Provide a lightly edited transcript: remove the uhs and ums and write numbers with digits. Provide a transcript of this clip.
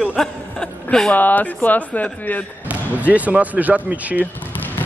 Класс, классный ответ. Вот здесь у нас лежат мячи.